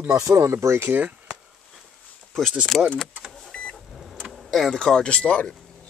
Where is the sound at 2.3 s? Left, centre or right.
Centre.